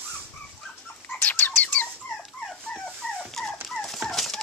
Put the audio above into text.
(no speech)